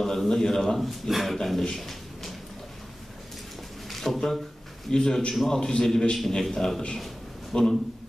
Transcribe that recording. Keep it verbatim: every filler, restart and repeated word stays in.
Aralarında yer alan illerdendir. Toprak yüz ölçümü altı yüz elli beş bin hektardır. Bunun